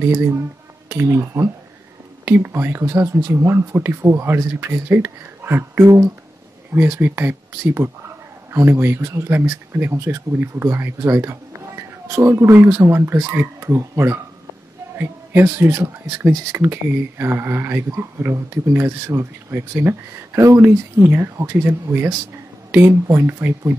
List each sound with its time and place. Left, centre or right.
0.0 s speech: right
2.2 s speech: right